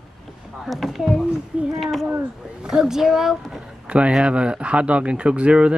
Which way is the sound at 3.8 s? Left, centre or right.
Right.